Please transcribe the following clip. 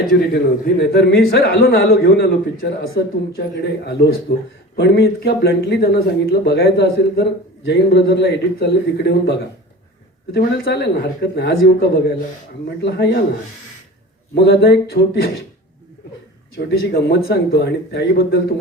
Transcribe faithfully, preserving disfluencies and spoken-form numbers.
Maturity नव्हती. नाहीतर मी sir आलो ना, आलो, घेऊन आलो पिक्चर, असं तुमच्याकडे आलो असतो. पण मी इतक्या ब्लंटली त्यांना सांगितलं, बघायचं असेल तर जैन ब्रदरला एडिट चालले, तिकडे येऊन बघा. तर ते म्हणाले, चालेल ना, हरकत नाही, आज येऊ का बघायला? आम्ही म्हटलं, हा या ना. मग आता एक छोटी छोटीशी गंमत सांगतो आणि त्याहीबद्दल तुम्हाला.